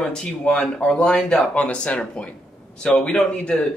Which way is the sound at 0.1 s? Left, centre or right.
Centre.